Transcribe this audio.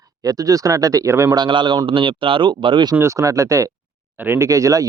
ఎత్తు చూసుకున్నట్లయితే 23 అంగుళాలుగా ఉంటుందని చెప్తున్నారు. బరువు విషయం చూసుకున్నట్లయితే 2 కేజీల.